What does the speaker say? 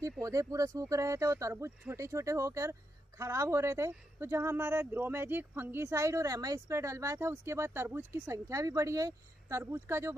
थी, पौधे पूरे सूख रहे थे और तरबूज छोटे छोटे होकर खराब हो रहे थे। तो जहां हमारा grow magic, fungicide और MI spray डलवाया था, उसके बाद तरबूज की संख्या भी बढ़ी है। तरबूज का जो